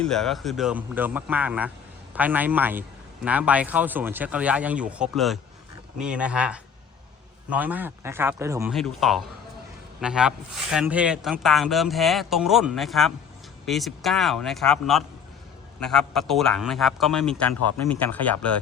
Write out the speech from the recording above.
เหลือก็คือเดิมเดิมมากๆนะ ภายในใหม่นะใบเข้าศูนย์เช็คระยะยังอยู่ครบเลย นี่นะฮะ น้อยมากนะครับเดี๋ยวผมให้ดูต่อ นะครับแผ่นเพจต่างๆ เดิมแท้ตรงรุ่นนะครับ ปี 19 นะครับน็อต นะครับประตูหลังนะครับ ก็ไม่มีการถอดไม่มีการขยับเลย